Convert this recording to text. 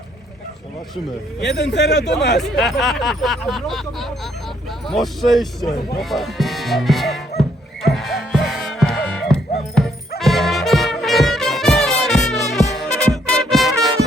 Zobaczymy. 1-0 do nas. Masz szczęście.